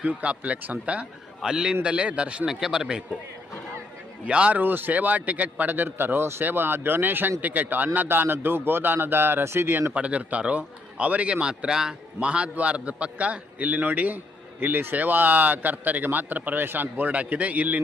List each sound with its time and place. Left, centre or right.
0.0 s a man's voice: right
1.4 s a man's voice: centre
2.5 s speech: centre
4.3 s speech: centre
4.5 s speech: right
9.9 s a man's voice: right